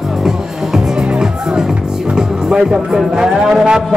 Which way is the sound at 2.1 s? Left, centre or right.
Centre.